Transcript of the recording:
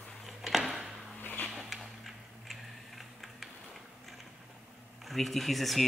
Wichtig ist es hier